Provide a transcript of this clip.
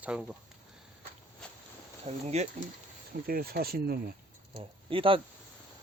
작은 거. 작은 게 상태 40 넘어. 이게 다.